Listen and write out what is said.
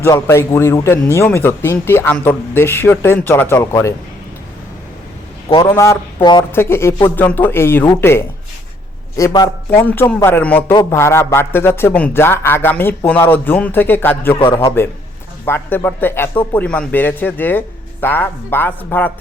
জলপাইগুড়ি রুটে নিয়মিত তিনটি আন্তর্দেশীয় ট্রেন চলাচল করে। করোনার পর থেকে এ পর্যন্ত এই রুটে এবার পঞ্চমবারের মতো ভাড়া বাড়তে যাচ্ছে এবং যা আগামী 15 জুন থেকে কার্যকর হবে। বাড়তে বাড়তে এত পরিমাণ বেড়েছে যে তা বাস ভাড়া।